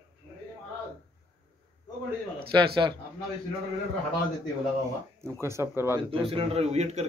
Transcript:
Sir sir अपना भी cylinder विलेंडर हटा देते हो लगा हुआ। उनका सब करवा देते हैं। दो सिलेंडर वेट कर।